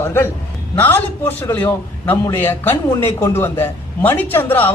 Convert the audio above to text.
அவர்கள் 4 போஸ்டர்களையும் நம்முடைய கண் முன்னே கொண்டு வந்த மணிச்சந்திரா.